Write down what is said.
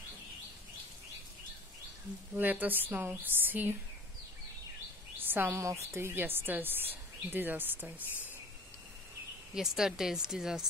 Let us now see some of the yesterday's disasters.